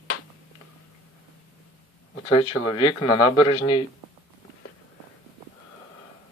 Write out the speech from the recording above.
Оцей чоловік на набережній.